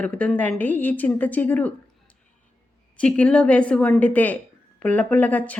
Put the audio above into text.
దొరుకుతుందండి. ఈ చింత చిగురు చికెన్లో వేసి వండితే పుల్ల పుల్లగా.